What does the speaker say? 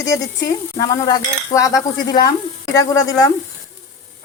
দিয়ে দিচ্ছি। নামানোর আগে একটু আদা কুচি দিলাম, জিরা গুঁড়া দিলাম।